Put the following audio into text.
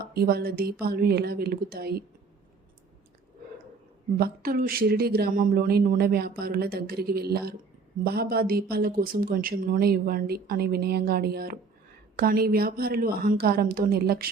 ఇవాళ దీపాలు ఎలా వెలుగుతాయి? భక్తులు షిరిడి గ్రామంలోని నూనె వ్యాపారుల దగ్గరికి వెళ్ళారు. బాబా, దీపాల కోసం కొంచెం నూనె ఇవ్వండి అని వినయంగా అడిగారు. కానీ వ్యాపారులు అహంకారంతో నిర్లక్ష్యం.